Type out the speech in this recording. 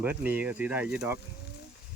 เบิดนี้ก็สิได้อยู่ดอก